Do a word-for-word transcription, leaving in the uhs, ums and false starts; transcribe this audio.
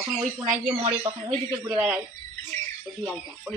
কখন ওই কোনায় গিয়ে মরে, কখন ওই দিকে ঘুরে বেড়ায় ওই বিড়ালটা। ওই।